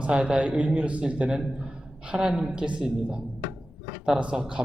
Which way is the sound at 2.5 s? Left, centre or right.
Right.